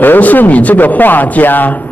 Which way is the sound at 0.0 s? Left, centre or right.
Left.